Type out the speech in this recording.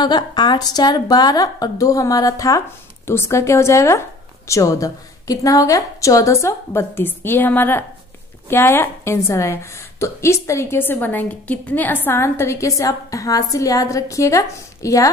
होगा? 8 4 12 और 2 हमारा था तो उसका क्या हो जाएगा? 14। कितना हो गया? 1432। ये हमारा क्या आया? आंसर आया। तो इस तरीके से बनाएंगे, कितने आसान तरीके से आप हासिल याद रखिएगा या।